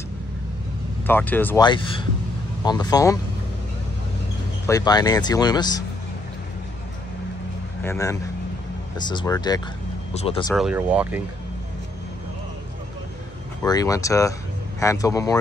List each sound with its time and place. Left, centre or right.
1.0 s speech: centre
4.6 s speech: centre
7.8 s speech: centre
10.5 s speech: centre
13.6 s speech: centre